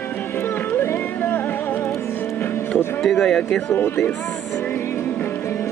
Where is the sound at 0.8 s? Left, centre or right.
Left.